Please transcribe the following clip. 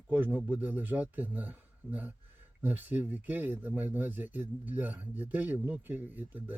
Кожного буде лежати на всі віки, і маю на увазі і для дітей, і внуків, і так далі.